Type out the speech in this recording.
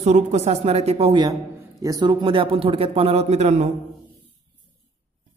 स्वरूप कसं असणार आहे ते पाहूया. या स्वरूपमध्ये आपण थोडक्यात पाहणार आहोत मित्रांनो.